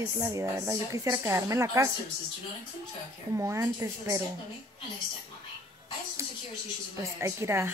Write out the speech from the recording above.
Es la vida, ¿verdad? Yo quisiera quedarme en la casa como antes, pero pues hay que ir a